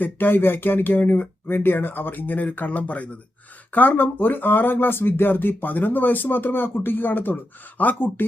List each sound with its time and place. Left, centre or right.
0.0 s speech: left
3.7 s speech: left
7.8 s speech: left